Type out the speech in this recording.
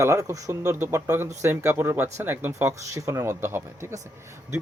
Colour, খুব সুন্দর দোপাট্টাও কিন্তু সেম কাপড়ের পাচ্ছেন, একদম ফক্স শিফনের মধ্যে হবে, ঠিক আছে। দুই।